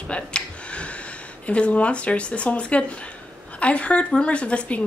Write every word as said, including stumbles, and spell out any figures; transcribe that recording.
But Invisible Monsters, this one was good. I've heard rumors of this being